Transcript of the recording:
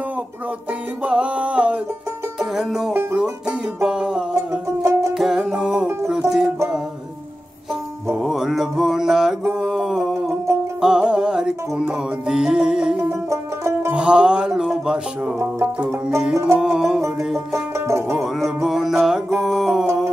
প্রতিবাদ, কেন প্রতিবাদ, কেন প্রতিবাদ? বলবো না গো আর কোনো দিন ভালোবাসো তুমি মোরে, বলবো না গো।